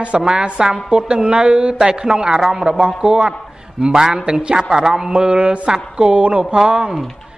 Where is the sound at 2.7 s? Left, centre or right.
Right.